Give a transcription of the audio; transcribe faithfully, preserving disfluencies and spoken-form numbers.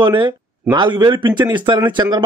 నాలుగు వేలు పింఛన్ ఇస్తారని చంద్రబాబు.